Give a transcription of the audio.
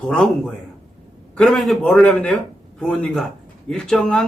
돌아온 거예요. 그러면 이제 뭐를 하면 돼요? 부모님과 일정한